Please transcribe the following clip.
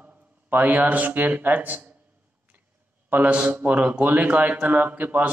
pi r square h plus, और गोले का आयतन आपके पास।